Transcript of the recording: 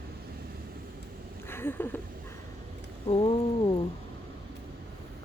오.